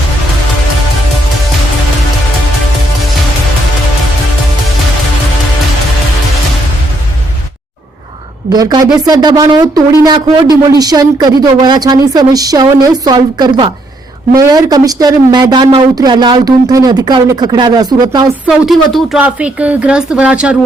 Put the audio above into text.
ગેરકાયદેસર દબાણો તોડી નાખો, ડિમોલિશન કરી દો. વરાછાની સમસ્યાઓને સોલ્વ કરવા મેયર, કમિશનર મેદાનમાં ઉતર્યા. લાલધૂમ થઈને અધિકારીઓને ખખડાવ્યા. સુરતના સૌથી વધુ ટ્રાફિકગ્રસ્ત વરાછા રોડ.